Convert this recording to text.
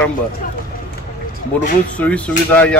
मूलभूत सोयी सुविधा या.